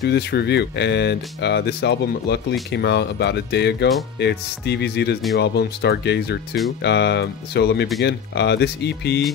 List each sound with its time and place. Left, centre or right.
0.0 s speech: left